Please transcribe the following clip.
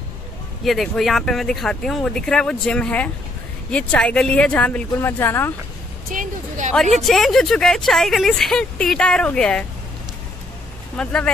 ये देखो यहाँ पे मैं दिखाती हूँ, वो दिख रहा है वो जिम है। ये चाय गली है जहाँ बिल्कुल मत जाना। चेंज हो चुका है और ये चेंज हो चुका है, चाय गली से टी टायर हो गया है। मतलब।